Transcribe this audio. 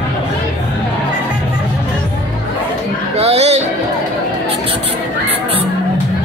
Kain!